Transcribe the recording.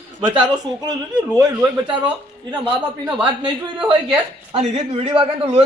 બચારો છોકરો જોજો, લોહી લોહી બચારો, એના મા બાપ એના વાત નહીં જોઈ રહ્યો હોય ઘેર. અને એ દોયડી વાગે ને તો લોહી.